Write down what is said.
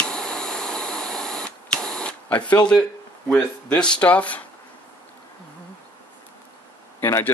I filled it with this stuff, and I just